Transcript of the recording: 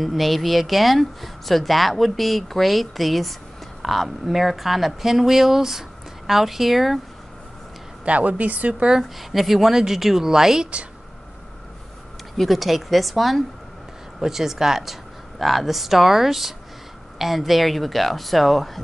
Navy again, so that would be great. These Americana pinwheels out here, that would be super. And if you wanted to do light, you could take this one, which has got the stars, and there you would go. So